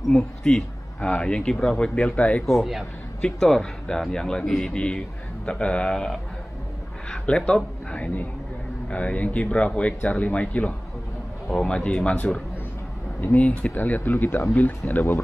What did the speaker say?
Mufti, Yankee Bravo Delta Echo Siap. Victor, dan yang lagi di laptop, nah ini Yankee Bravo X Charlie Mike Kilo, Om Haji Mansur. Ini kita lihat dulu, kita ambil, ini ada beberapa.